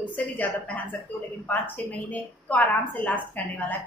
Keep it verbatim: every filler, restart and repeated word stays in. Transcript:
उससे भी ज़्यादा पहन सकते हो, लेकिन पाँच छः महीने तो आराम से लास्ट करने वाला है।